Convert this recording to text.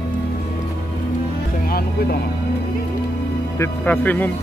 Sing anu kuwi to, Mas. Ditreskrimum.